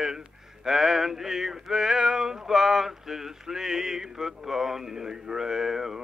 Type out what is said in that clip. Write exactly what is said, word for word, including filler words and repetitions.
And he fell fast asleep upon the ground.